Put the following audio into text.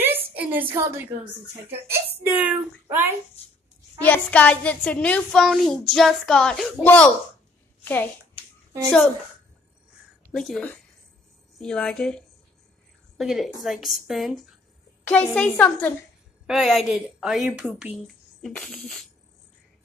This and it's called the Ghost Detector. It's new, right? Yes, guys, it's a new phone he just got. Whoa. Okay. So, look at it. You like it? Look at it. It's like spin. Okay, say something. Right, I did. Are you pooping?